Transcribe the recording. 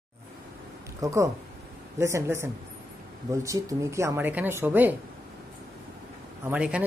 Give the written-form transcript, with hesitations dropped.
Coco, listen listen, বলছি তুমি কি আমার এখানে শোবে? আমার এখানে।